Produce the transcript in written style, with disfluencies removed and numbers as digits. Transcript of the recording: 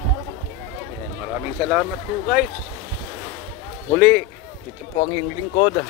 Ayan, maraming salamat po guys. Muli, ito po ang iyong lingkod.